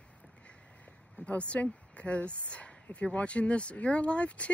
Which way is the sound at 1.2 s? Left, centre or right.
Left.